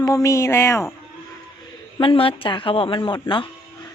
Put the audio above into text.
บ่มีแล้ว มันหมดจ้ะเขาบอกมันหมดเนาะ